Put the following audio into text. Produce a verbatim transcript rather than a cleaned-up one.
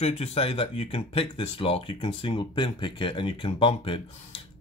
True to say that you can pick this lock, you can single pin pick it, and you can bump it.